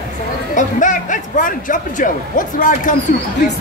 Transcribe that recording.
Welcome back. Thanks for riding Jumpin' Joe. Once the ride comes to a complete